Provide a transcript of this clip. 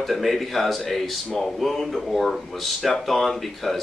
That maybe has a small wound or was stepped on because